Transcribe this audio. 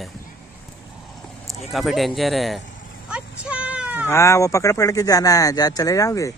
ये काफ़ी डेंजर है। अच्छा। हाँ, वो पकड़ पकड़ के जाना है, जा चले जाओगे।